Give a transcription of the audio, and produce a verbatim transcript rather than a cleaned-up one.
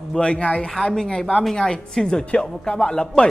mười ngày, hai mươi ngày, ba mươi ngày. Xin giới thiệu với các bạn là bảy.